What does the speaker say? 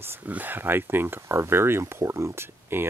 That I think are very important.